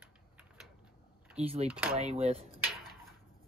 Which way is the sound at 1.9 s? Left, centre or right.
Right.